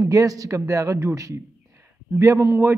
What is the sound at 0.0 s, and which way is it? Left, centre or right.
A man's voice, right.